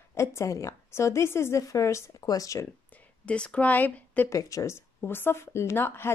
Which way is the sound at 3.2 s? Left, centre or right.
Centre.